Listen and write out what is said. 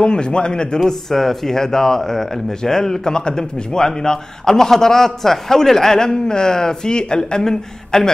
مجموعة من الدروس في هذا المجال، كما قدمت مجموعة من المحاضرات حول العالم في الأمن.